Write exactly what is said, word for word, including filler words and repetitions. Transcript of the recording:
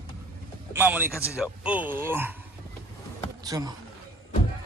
মামনির কাছে যাও। ও চলো।